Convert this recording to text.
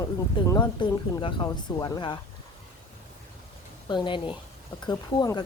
อึ้งตึงนอนตื่นขึ้นก็เข้าสวนค่ะ เบิ่งได้นี่บักเขือพวงก็